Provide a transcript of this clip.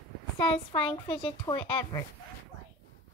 Satisfying fidget toy ever.